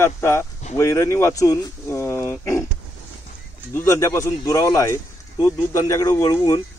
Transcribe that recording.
आता वैरणी वाचून दूध धंद्यापासून दुरावला आहे, तो दूध धंद्याकडे वळवून.